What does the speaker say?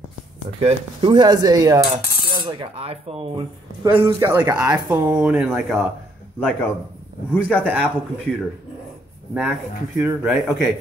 Okay. Who has like an iPhone? Who's got like an iPhone and like a, who's got the Apple computer? Mac computer, right? Okay.